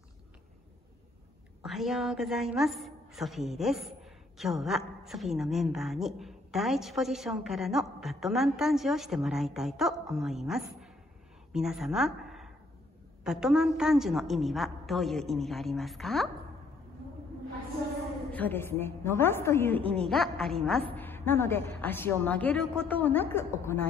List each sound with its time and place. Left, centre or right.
1.6 s a woman's voice: centre
18.3 s a woman's voice: centre